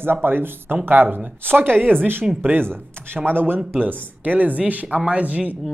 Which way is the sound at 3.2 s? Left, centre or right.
Right.